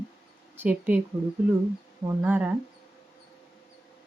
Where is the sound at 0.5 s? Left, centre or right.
Centre.